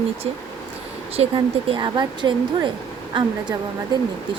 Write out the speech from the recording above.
নিচে। সেখান থেকে আবার ট্রেন ধরে আমরা যাব আমাদের নির্দিষ্ট।